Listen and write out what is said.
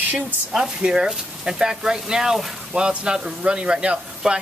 Shoots up here. In fact, right now, well, it's not running right now, but I